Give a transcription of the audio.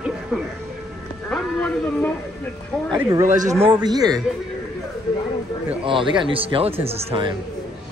I didn't even realize there's more over here. Oh, they got new skeletons this time.